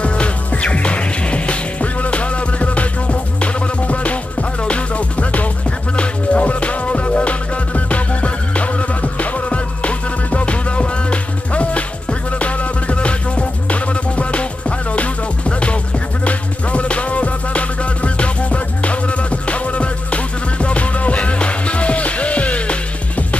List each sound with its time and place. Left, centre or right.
0.0 s music: left